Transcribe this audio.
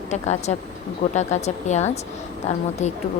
একটা গোটা কাঁচা পেঁয়াজ, তার মধ্যে একটু।